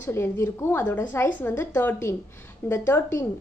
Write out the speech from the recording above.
சொல்லி எழுதியிருக்கும். அதோட சைஸ் வந்து 13. இந்த 13.